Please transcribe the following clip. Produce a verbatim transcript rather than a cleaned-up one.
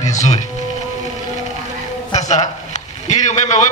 Vizuri. Sasa ili umeme uwe.